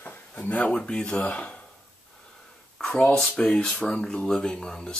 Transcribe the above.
And that would be the crawl space for under the living room.